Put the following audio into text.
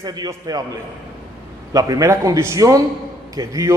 Dios te hable. La primera condición, que Dios